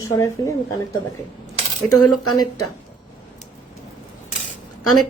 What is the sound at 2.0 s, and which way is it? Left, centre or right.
Speech, left.